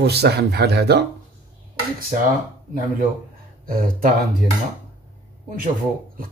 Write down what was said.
الصحن بحال هذا، وديك الساعة نعملوا الطعام ديالنا ونشوفوا.